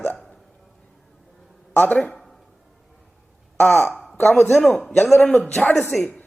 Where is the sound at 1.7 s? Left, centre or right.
Left.